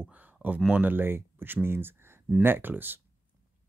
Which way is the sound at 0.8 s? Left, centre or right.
Right.